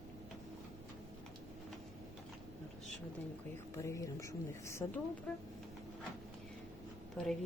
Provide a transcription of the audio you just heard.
Зараз швиденько їх перевіримо, що в них все добре.